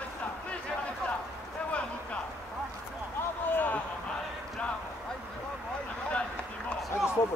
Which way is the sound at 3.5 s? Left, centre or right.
Left.